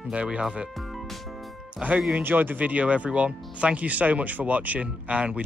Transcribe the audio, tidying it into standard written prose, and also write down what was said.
And there we have it. I hope you enjoyed the video, everyone. Thank you so much for watching, and we